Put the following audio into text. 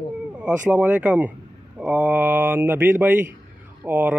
अस्सलाम वालेकुम नबील भाई और।